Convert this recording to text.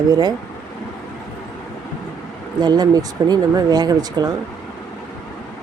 தவிர நல்லா மிக்ஸ் பண்ணி நம்ம வேக வச்சுக்கலாம்.